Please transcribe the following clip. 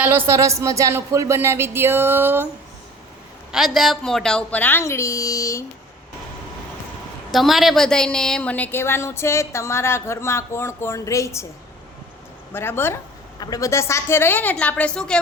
ચાલો, સરસ મજાનું ફૂલ બનાવી દ્યો. અદબ, મોઢા ઉપર આંગળી. તમારે બધાને મને કહેવાનું છે, તમારા ઘરમાં કોણ કોણ રહે છે, બરાબર? આપણે બધા સાથે રહીએ ને એટલે આપણે શું કહેવાય?